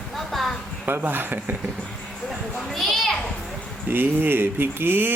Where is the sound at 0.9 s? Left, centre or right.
Right.